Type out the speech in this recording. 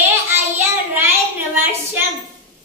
RAIN rain వర్షం.